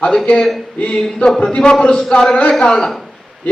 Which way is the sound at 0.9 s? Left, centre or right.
Left.